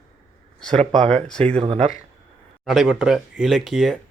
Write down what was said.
சிறப்பாக செய்திருந்தனர். நடைபெற்ற இலக்கிய.